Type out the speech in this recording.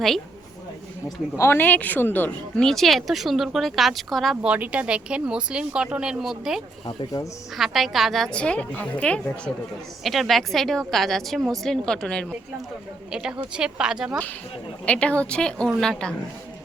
ভাই অনেক সুন্দর, নিচে এত সুন্দর করে কাজ করা। বডিটা দেখেন মসলিন কটনের মধ্যে, হাতে কাজ, হাতায় কাজ আছে। ওকে, ব্যাক সাইডে কাজ। এটার ব্যাক সাইডেও কাজ আছে মসলিন কটনের। এটা হচ্ছে পাজামা, এটা হচ্ছে ওড়নাটা।